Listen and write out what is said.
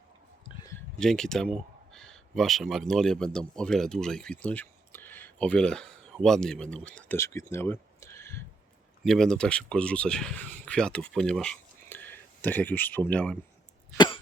Dzięki temu Wasze magnolie będą o wiele dłużej kwitnąć, o wiele ładniej będą też kwitnęły. Nie będą tak szybko zrzucać kwiatów, ponieważ, tak jak już wspomniałem,